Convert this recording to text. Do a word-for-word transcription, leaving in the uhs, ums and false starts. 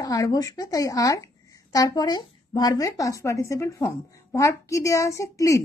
আর বসবে, তাই আর, তারপরে ভার্বের past participle form. Verb কি দেওয়া আছে? ক্লিন।